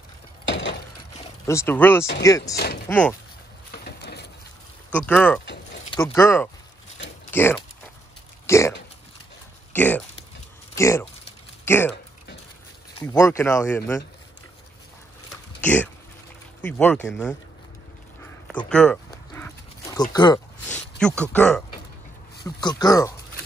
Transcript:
This is the realest it gets. Come on. Good girl. Good girl. Get him. Get him. Get him. Get him. Get him. We working out here, man. Get him. We working, man. Good girl. Good girl. You good girl. You good girl.